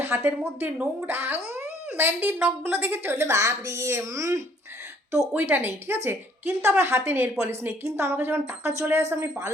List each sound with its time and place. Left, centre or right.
0.0 s a woman's voice: right
1.5 s speech: right
3.3 s speech: right
5.3 s a woman's voice: right